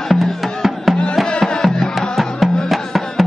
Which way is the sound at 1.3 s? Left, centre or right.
Centre.